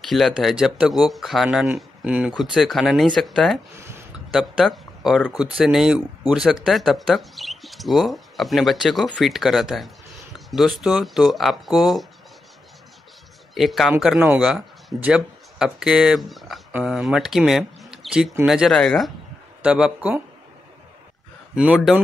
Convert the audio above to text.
खिलाता है। जब तक वो खाना खुद से खाना नहीं सकता है तब तक, और खुद से नहीं उड़ सकता है तब तक वो अपने बच्चे को फीड कराता है। दोस्तों, तो आपको एक काम करना होगा, जब आपके मटकी में चिक नज़र आएगा तब आपको नोट डाउन।